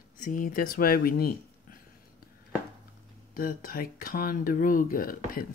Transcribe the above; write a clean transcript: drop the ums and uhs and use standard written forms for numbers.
See, that's why we need the Ticonderoga pencil.